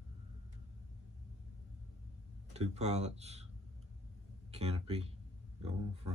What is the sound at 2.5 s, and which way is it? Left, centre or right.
Speech, centre.